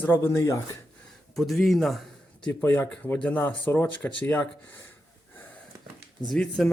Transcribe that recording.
Зроблений як? Подвійна, типу як водяна сорочка чи як. Звідси.